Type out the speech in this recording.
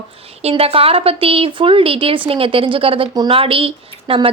இந்த காரை பற்றி ஃபுல் டீட்டெயில்ஸ் நீங்கள் தெரிஞ்சுக்கிறதுக்கு முன்னாடி நம்ம